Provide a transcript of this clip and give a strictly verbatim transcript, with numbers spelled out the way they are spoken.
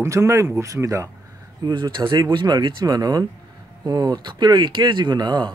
엄청나게 무겁습니다. 이거 자세히 보시면 알겠지만은 어, 특별하게 깨지거나.